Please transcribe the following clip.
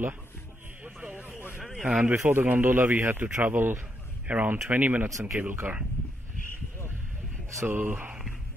And before the gondola we had to travel around 20 minutes in cable car. So.